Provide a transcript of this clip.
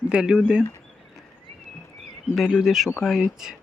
Де люди шукають.